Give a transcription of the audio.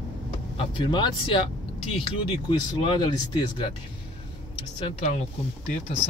Afirmacija tih ljudi koji su vladali iz te zgrade. S centralnog komiteta.